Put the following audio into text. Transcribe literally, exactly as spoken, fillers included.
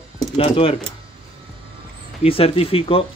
la tuerca y certifico.